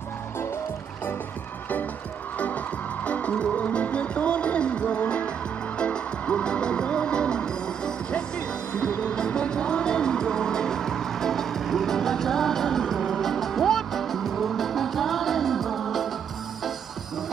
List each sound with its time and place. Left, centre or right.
2.3 s music: left; by 16.1 s centre